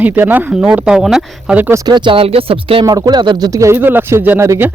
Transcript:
ಮಾಹಿತಿಯನ್ನು ನೋಡ್ತಾ ಹೋಗೋಣ. ಅದಕ್ಕೋಸ್ಕರ ಚಾನಲ್ಗೆ ಸಬ್ಸ್ಕ್ರೈಬ್ ಮಾಡ್ಕೊಳ್ಳಿ. ಅದರ ಜೊತೆಗೆ 5 ಲಕ್ಷ ಜನರಿಗೆ.